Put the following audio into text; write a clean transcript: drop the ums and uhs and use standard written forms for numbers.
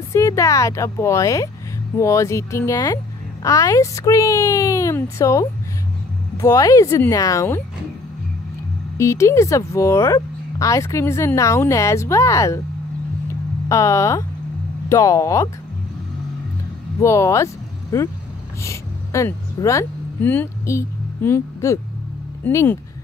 See that a boy was eating an ice cream. So, boy is a noun, eating is a verb, ice cream is a noun as well. A dog was r, sh, n, run, n, e, n, g, ning.